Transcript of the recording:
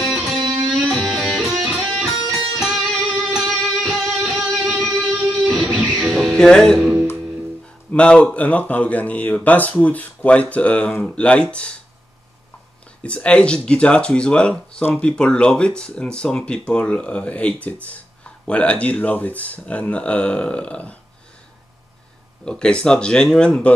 Okay, not mahogany, basswood, quite light. It's aged guitar too as well. Some people love it and some people hate it. Well, I did love it, and okay, it's not genuine, but.